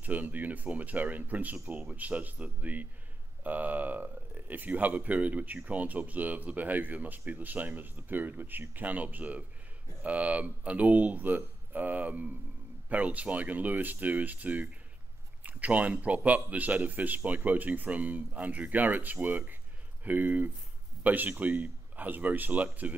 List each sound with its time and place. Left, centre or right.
0.0 s speech: right